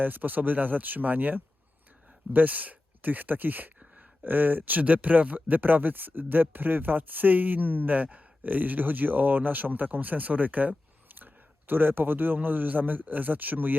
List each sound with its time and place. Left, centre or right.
0.0 s speech: right